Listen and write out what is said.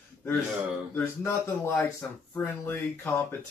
There's nothing like some friendly competition.